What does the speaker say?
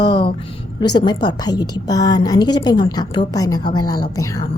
รู้สึกไม่ปลอดภัยอยู่ที่บ้าน อันนี้ก็จะเป็นคำถามทั่วไปนะคะ เวลาเราไปหาหม